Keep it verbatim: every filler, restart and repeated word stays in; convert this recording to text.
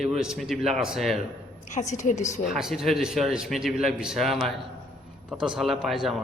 এইবোৰ স্মৃতিবিলাক আছে আৰু। সাঁচি থৈ দিছোঁ আৰু। সাঁচি থৈ দিছোঁ আৰু স্মৃতিবিলাক বিচৰা নাই, তাতে চালে পাই যাম।